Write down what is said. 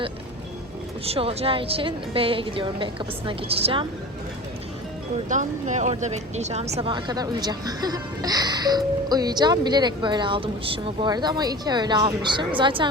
Uçuş olacağı için B'ye gidiyorum. B kapısına geçeceğim. Buradan ve orada bekleyeceğim. Sabaha kadar uyuyacağım. Uyuyacağım. Bilerek böyle aldım uçuşumu bu arada ama iyi ki öyle almışım. Zaten.